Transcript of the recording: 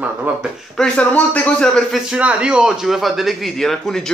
Vabbè. Però ci sono molte cose da perfezionare. Io oggi voglio fare delle critiche ad alcuni giocatori.